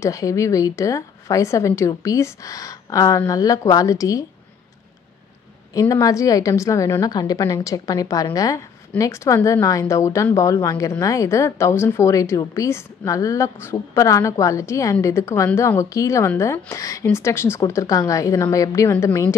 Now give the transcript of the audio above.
Heavy weight, 570 rupees. நல்ல quality. இந்த மாதிரி ஐட்டம்ஸ்லாம் வேணும்னா கண்டிப்பாக நீங்கள் செக் பண்ணி பாருங்கள். நெக்ஸ்ட் வந்து நான் இந்த உட்டன் பவுல் வாங்கியிருந்தேன். இது 1480 ருபீஸ். நல்ல சூப்பரான குவாலிட்டி. அண்ட் இதுக்கு வந்து அவங்க கீழே வந்து இன்ஸ்ட்ரக்ஷன்ஸ் கொடுத்துருக்காங்க, இது நம்ம எப்படி வந்து மெயின்டைன்.